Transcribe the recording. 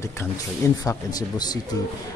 The country. In fact, in Cebu City,